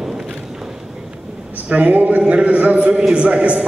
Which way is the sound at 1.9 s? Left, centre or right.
Right.